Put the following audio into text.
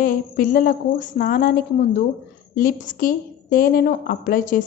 పిల్లలకు స్నానానికి ముందు లిప్స్కి తేనెను అప్లై చేసి.